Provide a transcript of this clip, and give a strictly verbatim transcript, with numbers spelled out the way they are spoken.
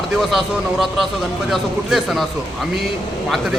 दिवस असो, नवरात्र असो, गणपती असो, कुठलेही सण असो, आम्ही माथाडी.